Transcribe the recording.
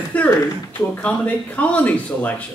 Theory to accommodate colony selection.